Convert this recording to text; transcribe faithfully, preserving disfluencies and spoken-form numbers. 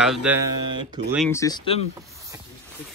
Have the cooling system.